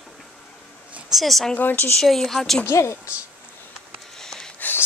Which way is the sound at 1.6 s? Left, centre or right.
Left.